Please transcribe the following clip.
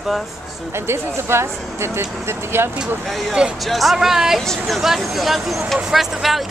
Bus. And this is the bus that the young people. Hey, Jesse, all right, this is the bus that the young people from Fresno Valley.